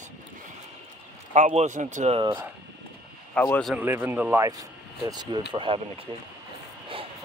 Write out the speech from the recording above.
I wasn't living the life that's good for having a kid.